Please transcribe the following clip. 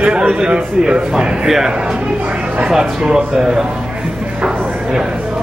As long as I can see it, it's fine. Yeah. Let's not screw up the. Anyway.